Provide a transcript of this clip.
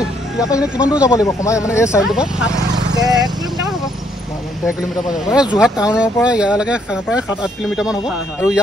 ইয়াৰ পৰা এনেই কিমান দূৰ যাব লাগিব সোমাই, মানে এই চাৰিআলিটোৰ পৰা? 1.5 কিলোমিটাৰমান হ'ব। 1.5 কিলোমিটাৰ পৰা যাব। মানে যোৰহাট টাউনৰ পৰা ইয়ালৈকে প্ৰায় 7-8 কিলোমিটাৰমান হ'ব। আৰু।